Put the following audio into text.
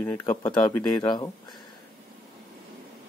Unit का पता भी दे रहा हूँ।